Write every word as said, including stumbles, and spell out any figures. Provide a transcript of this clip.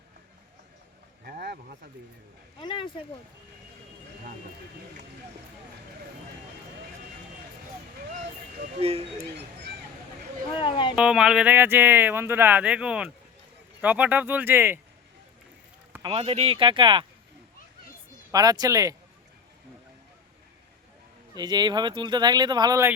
হ্যাঁ, ভাষা দিয়ে। ও মাল বেঁধে গেছে বন্ধুরা, দেখুন টপাটপ তুলছে আমাদেরই কাকা, পাড়ার ছেলে। এই যে এইভাবে তুলতে থাকলে তো ভালো লাগে।